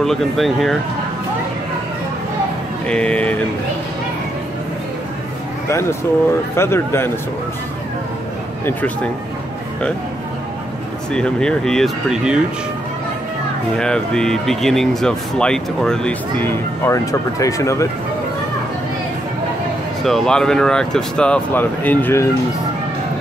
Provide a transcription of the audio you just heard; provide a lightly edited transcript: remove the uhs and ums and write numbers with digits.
Looking thing here. And dinosaur, feathered dinosaurs. Interesting. Okay. You can see him here. He is pretty huge. You have the beginnings of flight, or at least our interpretation of it. So a lot of interactive stuff, a lot of engines.